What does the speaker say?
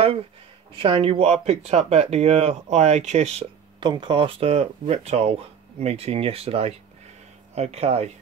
Showing you what I picked up at the IHS Doncaster Reptile meeting yesterday. Okay.